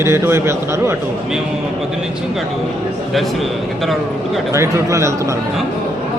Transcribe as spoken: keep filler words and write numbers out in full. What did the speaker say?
మీరు ఎటువైపు వెళ్తున్నారు అటు? మేము పొద్దున్న నుంచి ఇంకా అటు దర్శి గిద్దలూరు రూట్కి అటు. రైట్ రూట్లోనే వెళ్తున్నారు మీరు? ఆ?